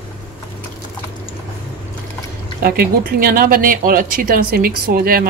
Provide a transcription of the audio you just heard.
ताकि गुठलियाँ ना बने और अच्छी तरह से मिक्स हो जाए।